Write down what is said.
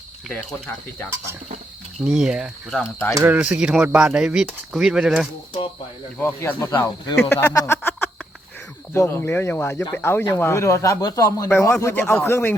แด่คนฮักที่จากไป นี่ กูด่ามึงตาย จะรู้สึกกินฮอดบ้านได้วิทย์ กูวิทย์ไว้เด้อเลย อีพ่อเครียดบ่เศร้า ซื้อโทรศัพท์มึง กูบอกมึงแล้วยังว่า อย่าไปเอายังว่า ซื้อโทรศัพท์เบิด 20,000 ไปฮอดพุ้นจะเอาเครื่องแมง